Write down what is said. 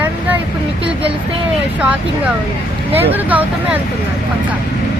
గా ఇప్పుడు నిఖిల్ గెలిస్తే షాకింగ్ గా ఉంది. నేను కూడా గౌతమే అనుకున్నాను పక్కా.